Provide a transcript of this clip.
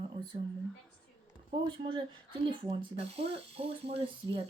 Оцьому. В когось, може, телефон сідав, в когось, може, світ.